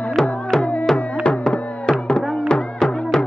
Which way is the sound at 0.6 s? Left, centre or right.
Left.